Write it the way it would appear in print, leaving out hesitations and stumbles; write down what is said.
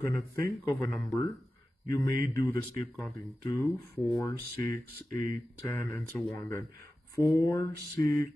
Gonna think of a number. You may do the skip counting 2, 4, 6, 8, 10, and so on. Then 4, 6,